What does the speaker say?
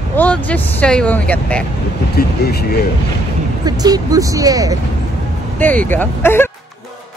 We'll just show you when we get there. The Petite Bouchier. Petite Bouchier. There you go.